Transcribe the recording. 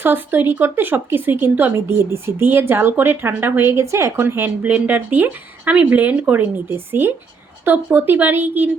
Sauce তৈরি করতে সব কিছুই কিন্তু আমি দিয়ে দিছি। দিয়ে জাল করে ঠান্ডা হয়ে গেছে। এখন হ্যান্ড ব্লেন্ডার দিয়ে আমি ব্লেন্ড করে নিতেছি। তো প্রতিবারই কিন্তু।